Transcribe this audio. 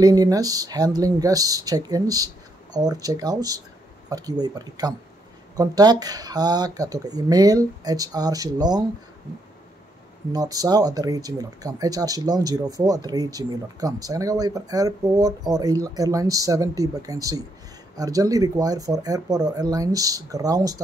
Cleanliness, handling guests check-ins or check-outs, bad kiwei pat ki kam. Contact ha kato ka email hrshillong04@gmail.com, hrshillong04@gmail.com. Sa kane kawei pat airport or airlines 70 vacancy. Urgently required for airport or airlines ground staff.